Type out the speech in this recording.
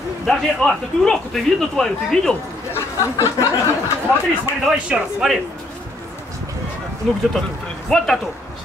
Даже, татуировку-то видно твою, ты видел? Смотри, смотри, давай еще раз, смотри. Ну где тату? Вот тату.